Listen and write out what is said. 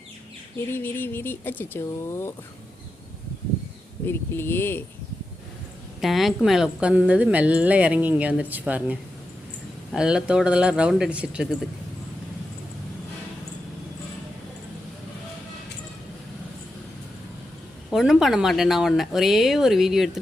விரி விரி விரி, அச்சச்சோ விரிக்கலையே. டேங்க் மேலே உட்காந்தது மெல்ல இறங்கி இங்கே வந்துருச்சு பாருங்கள். நல்லா தோட்டத்தெல்லாம் ரவுண்ட் அடிச்சிட்ருக்குது. ஒன்றும் பண்ண மாட்டேன் நான் ஒன்று, ஒரே ஒரு வீடியோ எடுத்து.